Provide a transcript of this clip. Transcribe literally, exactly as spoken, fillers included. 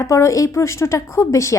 তারপরও এই প্রশ্নটা খুব বেশি।